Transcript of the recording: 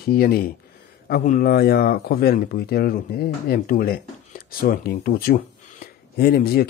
Hi a ni. A hun laia khawvel mipuite rilru hneh em em tu leh sawi nghing tu chu. He lemziak.